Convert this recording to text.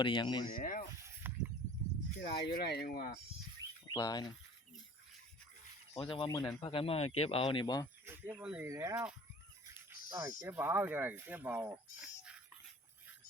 ได้หยังนี่ บ่แล้ว เสียดายอยู่ได้ยังว่า หลายนี่ โอ้ จังว่ามื้อนั้นพากันมาเก็บเอานี่บ่ เก็บเอานี่แล้ว ต้องให้เก็บเอา จังได๋เก็บเอา